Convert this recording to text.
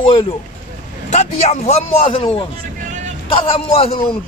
Walu. Qa tḍeyyɛem tamurt-nwem. Qa tamurt-nwem.